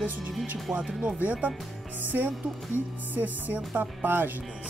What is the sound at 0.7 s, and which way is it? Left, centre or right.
Speech, right.